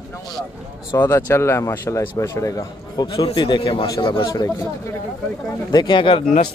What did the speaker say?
सौदा चल रहा है माशाल्लाह इस बछड़े का। खूबसूरती देखें माशाल्लाह बछड़े की, देखें अगर नस्ल।